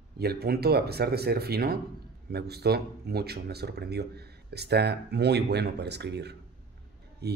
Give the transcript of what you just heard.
Y el punto, a pesar de ser fino, me gustó mucho, me sorprendió. Está muy bueno para escribir. Y